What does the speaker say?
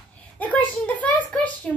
The first question.